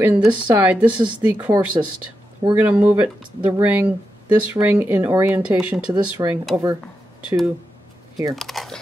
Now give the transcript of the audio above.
In this side, this is the coarsest. We're going to move it, the ring, this ring in orientation to this ring over to here.